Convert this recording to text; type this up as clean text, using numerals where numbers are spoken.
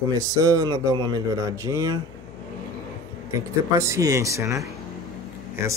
Começando a dar uma melhoradinha. Tem que ter paciência, né?